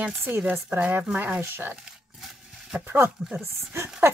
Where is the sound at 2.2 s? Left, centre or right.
Centre.